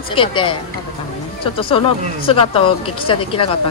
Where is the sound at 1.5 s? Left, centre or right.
Centre.